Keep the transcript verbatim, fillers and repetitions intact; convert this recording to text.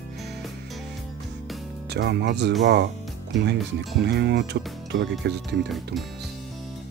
じゃあまずはこの辺ですね。この辺をちょっとだけ削ってみたいと思います。